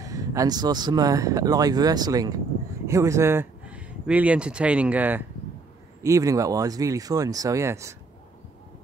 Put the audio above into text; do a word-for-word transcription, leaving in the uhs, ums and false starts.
And saw some uh, live wrestling. It was a really entertaining uh, evening, that was, really fun, so yes.